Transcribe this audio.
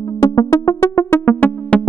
(no speech)